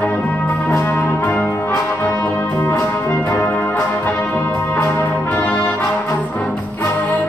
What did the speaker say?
Sladké.